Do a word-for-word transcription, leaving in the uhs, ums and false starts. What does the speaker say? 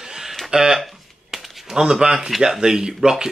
Uh, on the back you get the Rocket.